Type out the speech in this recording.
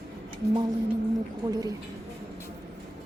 В малиновому кольорі.